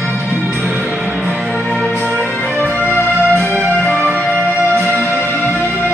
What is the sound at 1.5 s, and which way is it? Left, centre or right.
Music, left.